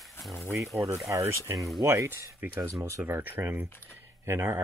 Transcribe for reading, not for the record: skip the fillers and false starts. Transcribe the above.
Now, we ordered ours in white because most of our trim in our